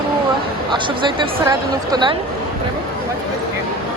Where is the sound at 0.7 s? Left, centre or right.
Centre.